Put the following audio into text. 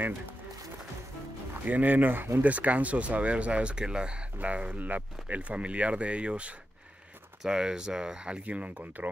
Tienen un descanso saber, sabes, que el familiar de ellos, sabes, alguien lo encontró.